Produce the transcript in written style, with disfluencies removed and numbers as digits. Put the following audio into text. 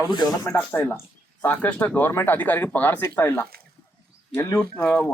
ಯಾವುದು ಡೆವಲಪ್ಮೆಂಟ್ ಆಗ್ತಾ ಇಲ್ಲ. ಸಾಕಷ್ಟು ಗೌರ್ಮೆಂಟ್ ಅಧಿಕಾರಿಗೆ ಪಗಾರ ಸಿಗ್ತಾ ಇಲ್ಲ. ಎಲ್ಲಿಯೂ.